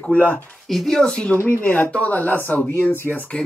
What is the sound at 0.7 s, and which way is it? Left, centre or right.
Speech, centre.